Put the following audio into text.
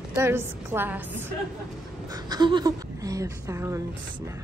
There's glass. I have found snacks.